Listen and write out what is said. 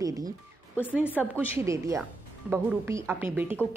दे दी, उसने सब कुछ ही दे दिया। बहुरूपी अपनी बेटी को।